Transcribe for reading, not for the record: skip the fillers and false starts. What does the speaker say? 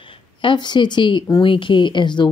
FCT Wike is the